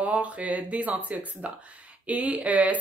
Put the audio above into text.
Des antioxydants. Et